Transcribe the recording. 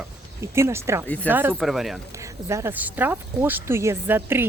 Йти на штраф. І це супер варіант. Зараз штраф коштує за 3